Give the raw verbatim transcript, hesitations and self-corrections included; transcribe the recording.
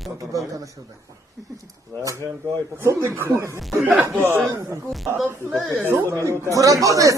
Kubełka na środek. No ja wziąłem go i po Co ty kurwa? Kurwa, wleję. Co ty Kurwa, jest.